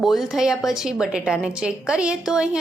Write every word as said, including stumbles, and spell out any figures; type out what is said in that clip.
Boil થયા પછી બટેટાને check કરીએ તો અહીંયા.